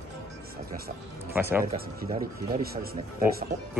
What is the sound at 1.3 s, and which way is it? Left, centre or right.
Speech, centre.